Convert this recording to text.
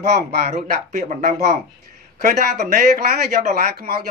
ផងបាទរួចដាក់ពាក្យបណ្ដឹងផងឃើញថាតនេខ្លាំងយកដុល្លារខ្មោច។